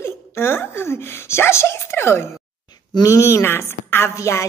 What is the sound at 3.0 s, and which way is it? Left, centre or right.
A woman's voice, left.